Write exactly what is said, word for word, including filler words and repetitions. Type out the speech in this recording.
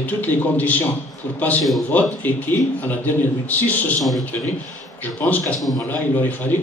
Toutes les conditions pour passer au vote et qui, à la dernière minute, s'ils se sont retenus, je pense qu'à ce moment-là, il aurait fallu.